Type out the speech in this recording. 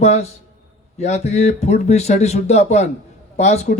Pass यात्री फूट ब्रिजसाठी सुद्धा आपण 5 कोटी.